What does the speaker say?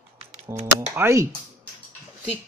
Oh, ay! Tik.